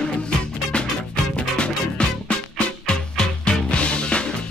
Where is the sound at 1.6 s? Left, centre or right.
Left.